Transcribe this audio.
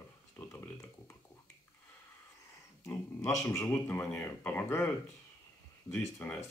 100 таблеток в упаковке. Ну, нашим животным они помогают. Действенное.